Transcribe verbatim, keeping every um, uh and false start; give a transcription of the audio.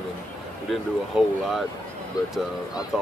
And we didn't do a whole lot, but uh, I thought.